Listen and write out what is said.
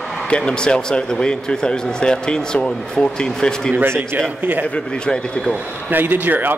Getting themselves out of the way in 2013, so in 14, 15 and 16, everybody's ready to go. Now, you did your